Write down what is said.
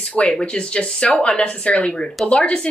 squid, which is just so unnecessarily rude. The largest